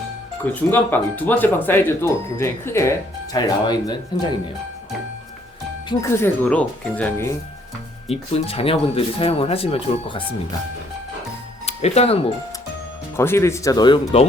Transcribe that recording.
그 중간방, 두 번째 방 사이즈도 굉장히 크게 잘 나와 있는 현장이네요. 핑크색으로 굉장히 이쁜 자녀분들이 사용을 하시면 좋을 것 같습니다. 일단은 뭐 거실이 진짜 너무